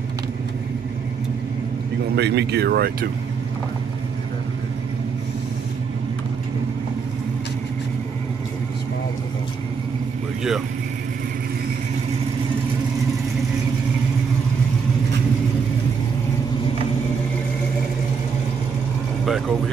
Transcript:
You gonna make me get right too. But yeah. I'm back over here.